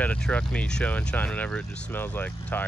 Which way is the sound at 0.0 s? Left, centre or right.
Centre.